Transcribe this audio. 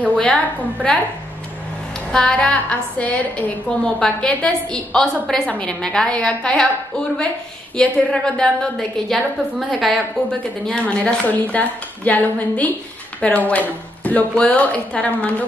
Voy a comprar para hacer como paquetes y oh sorpresa, miren, me acaba de llegar Kayak Urbe y estoy recordando de que ya los perfumes de Kayak Urbe que tenía de manera solita ya los vendí, pero bueno, lo puedo estar armando.